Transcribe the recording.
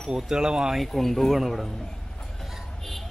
പോത്തുകളെ വാങ്ങി കൊണ്ടുപോവാണ് ഇവിടെ നിന്ന്.